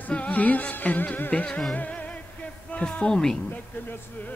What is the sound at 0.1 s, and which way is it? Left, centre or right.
Music, left.